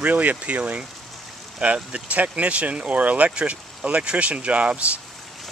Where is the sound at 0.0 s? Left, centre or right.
Right.